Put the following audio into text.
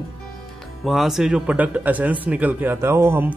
वहाँ से जो प्रोडक्ट एसेंस निकल के आता है वो हम।